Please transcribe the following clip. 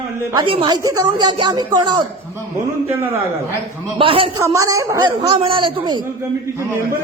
आधी माहिती करून घ्या की आम्ही कोण आहोत. म्हणून त्यांना राग आला. बाहेर थांबा नाही, बाहेर व्हा म्हणाले तुम्ही. नॅशनल कमिटीचे मेंबर.